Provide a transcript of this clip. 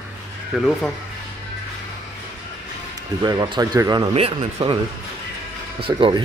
Skal jeg love for. Det kunne jeg godt trænge til at gøre noget mere, men sådan er det. Og så går vi.